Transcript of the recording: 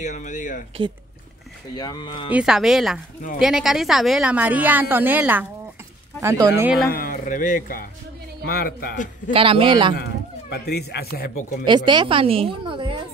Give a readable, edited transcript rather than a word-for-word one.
No me diga. ¿Qué? Se llama Isabela. No. Tiene cara Isabela, María, Antonella. Antonella. Se llama Rebeca, Marta, Caramela. Juana, Patricia, hace poco me Stephanie.